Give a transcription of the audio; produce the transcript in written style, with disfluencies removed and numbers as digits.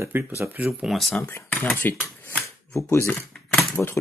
Pour ça plus ou moins simple. Et ensuite, vous posez votre